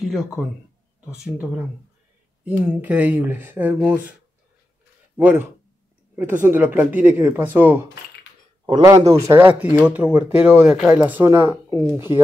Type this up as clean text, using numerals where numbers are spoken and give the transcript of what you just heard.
Kilos con 200 gramos. Increíbles, hermoso. Bueno, estos son de los plantines que me pasó Orlando Urzagasti, otro huertero de acá de la zona, un gigante.